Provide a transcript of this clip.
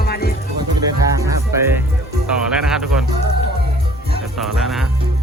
ทุกคนก็จะเดินทางนะครับไปต่อแล้วนะครับทุกคน ไปต่อแล้วนะฮะ